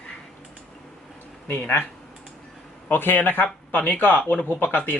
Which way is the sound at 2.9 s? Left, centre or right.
Left.